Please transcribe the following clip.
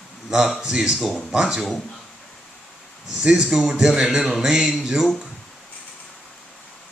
Not Cisco and Pancho. Cisco would tell a little lame joke.